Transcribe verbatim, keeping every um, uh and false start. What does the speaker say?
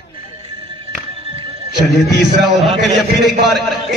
चलिए तीसरा ओवर के लिए फिर एक बार।